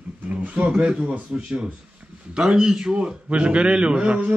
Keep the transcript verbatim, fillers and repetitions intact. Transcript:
Что опять у вас случилось? Да ничего. Вы же горели уже. Мы уже.